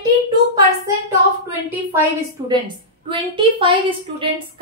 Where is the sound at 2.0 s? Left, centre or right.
Centre.